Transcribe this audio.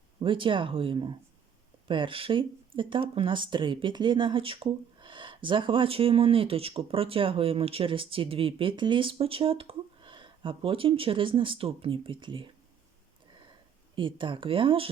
Витягуємо перший етап, у нас три петлі на гачку. Захвачуємо ниточку, протягуємо через ці дві петлі спочатку, а потім через наступні петлі. І так в'яжемо.